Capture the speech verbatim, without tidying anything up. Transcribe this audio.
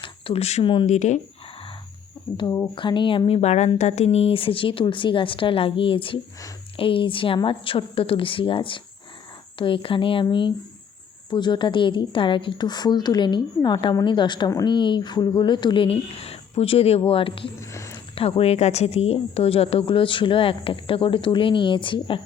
তুলসী মন্দিরে। তো ওখানেই আমি বারান্দাতে নিয়ে এসেছি, তুলসী গাছটা লাগিয়েছি। এই যে আমার ছোট্ট তুলসী গাছ। তো এখানে আমি পুজোটা দিয়ে দিই, তার আগে একটু ফুল তুলে নিই, নটা মণি দশটা মণি এই ফুলগুলো তুলে নিই, পুজো দেবো আর কি ঠাকুরের কাছে দিয়ে। তো যতগুলো ছিল একটা একটা করে তুলে নিয়েছি। এক।